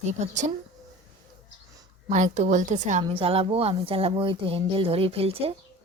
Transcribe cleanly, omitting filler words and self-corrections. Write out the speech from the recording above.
দেখতেই পাচ্ছেন, মানিক তো বলতেছে আমি চালাবো, আমি চালাবো, এই তো হ্যান্ডেল ধরেই ফেলছে।